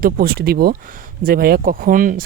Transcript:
Post দিব যে ভাইয়া কখন।